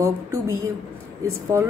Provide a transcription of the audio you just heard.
Verb to be is followed.